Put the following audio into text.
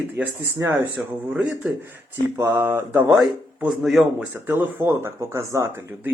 Я стісняюся говорити, типа, давай познайомимося, телефон так показати людині.